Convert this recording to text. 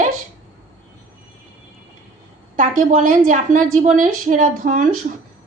তাকে বলেন যে আপনার জীবনের সেরা ধন।